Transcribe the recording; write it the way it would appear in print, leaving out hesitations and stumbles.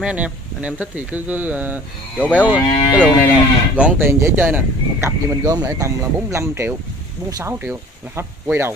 Mấy anh em thích thì cứ vỗ béo cái luồng này là gọn tiền dễ chơi nè. Một cặp gì mình gom lại tầm là 45 triệu, 46 triệu là hết quay đầu.